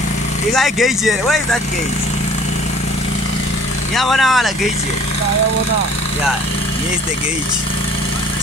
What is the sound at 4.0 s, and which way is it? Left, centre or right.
Speech, centre.